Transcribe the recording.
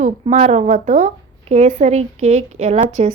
ఉప్మా రవ్వతో కేసరి కేక్ ఎలా.